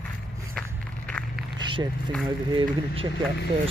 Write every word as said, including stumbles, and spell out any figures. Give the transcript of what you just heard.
Shed thing over here. We're going to check out first.